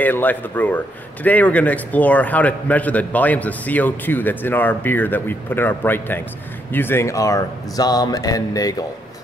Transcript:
Life of the Brewer. Today we're going to explore how to measure the volumes of CO2 that's in our beer that we put in our bright tanks using our Zahm and Nagel.